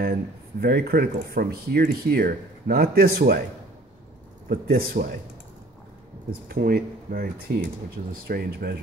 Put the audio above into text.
And very critical, from here to here, not this way, but this way, is 0.19, which is a strange measure.